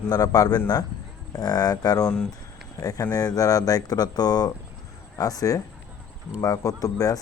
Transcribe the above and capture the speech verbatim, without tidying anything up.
আপনারা পারবেন না, কারণ এখানে যারা দায়িত্বরত আছে বা কর্তব্যে আছে।